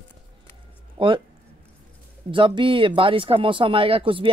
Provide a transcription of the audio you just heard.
और जब भी बारिश का मौसम आएगा, कुछ भी।